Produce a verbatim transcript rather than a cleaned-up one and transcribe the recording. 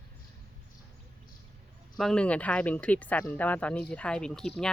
บางหนึ่งอะถ่ายเป็นคลิปสั้นแต่ว่าตอนนี้สิถ่ายเป็นคลิปยาว